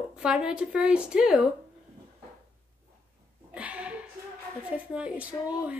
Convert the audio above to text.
Five Nights at Freddy's 2. The fifth night you saw.